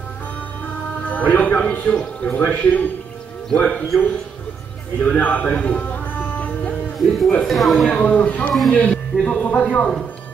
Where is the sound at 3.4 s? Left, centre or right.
Centre.